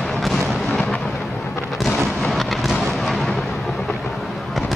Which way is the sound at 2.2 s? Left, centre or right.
Centre.